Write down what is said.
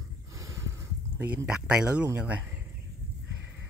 Nó dính đặt tay lưới luôn nha các bạn.